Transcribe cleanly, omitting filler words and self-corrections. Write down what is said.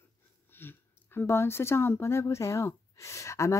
한번 수정 한번 해보세요. 아마.